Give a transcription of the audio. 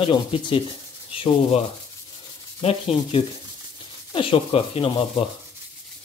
Nagyon picit sóval meghintjük, ez sokkal finomabb a